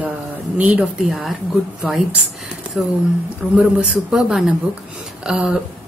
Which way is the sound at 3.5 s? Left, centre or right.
Centre.